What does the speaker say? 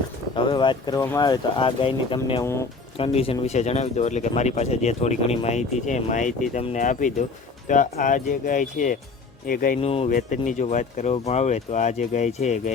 હવે વાત કરવામાં આવે તો આ ગાયની તમને હું કન્ડિશન વિશે જણાવી દઉં, એટલે કે મારી પાસે જે થોડી ઘણી માહિતી છે એ માહિતી તમને આપી દઉં. તો આ જે ગાય છે એ ગાયનું વેતનની જો વાત કરવામાં આવે તો આ જે ગાય છે એ ગાય.